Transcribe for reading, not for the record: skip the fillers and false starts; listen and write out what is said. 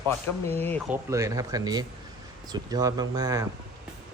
ปอร์ตก็มีครบเลยนะครับคันนี้ สุดยอดมากๆ